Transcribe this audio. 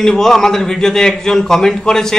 নিব। আমাদের ভিডিওতে একজন কমেন্ট করেছে।